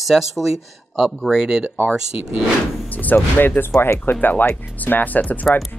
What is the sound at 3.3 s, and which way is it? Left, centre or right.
Speech, left.